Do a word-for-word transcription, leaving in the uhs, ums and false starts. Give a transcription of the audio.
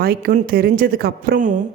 வாய்க்கும்னு தெரிஞ்சதுக்கு அப்புறமும்.